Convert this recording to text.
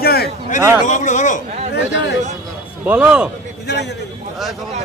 হ্যাঁ। বলো।